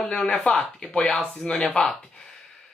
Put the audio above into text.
non ne ha fatti, che poi assist non ne ha fatti.